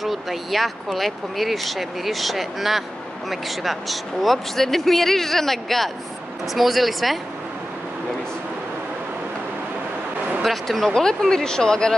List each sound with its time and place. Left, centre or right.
0.0 s speech: centre
10.4 s speech: centre